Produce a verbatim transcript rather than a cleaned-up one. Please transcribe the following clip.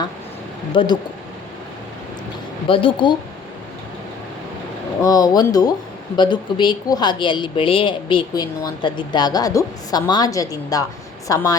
ಬದುಕು. ಬದುಕು ಒಂದು ಬದುಕಬೇಕು, ಹಾಗೆ ಅಲ್ಲಿ ಬೆಳೆಯಬೇಕು ಎನ್ನುವಂಥದ್ದಿದ್ದಾಗ ಅದು ಸಮಾಜದಿಂದ. ಸಮಾಜ.